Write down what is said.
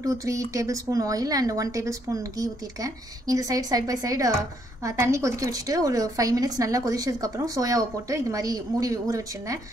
2-3 tablespoon oil and 1 tablespoon ghee ஊற்றிருக்கேன். இந்த side by side தண்ணி கொதிக்க வச்சுட்டு ஒரு 5 மினிட்ஸ் நல்லா கொதிச்சதுக்கப்புறம் சோயாவை போட்டு இது மாதிரி மூடி ஊற வச்சுருந்தேன்.